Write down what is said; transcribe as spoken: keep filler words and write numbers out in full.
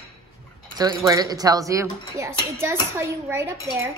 So where it tells you? Yes, it does tell you right up there.